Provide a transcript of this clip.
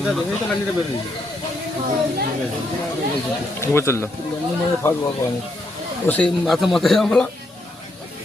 উপরে তুললো। মানে ফার্স্ট ভগবান ও সেই মাথা মাথায় আমরা।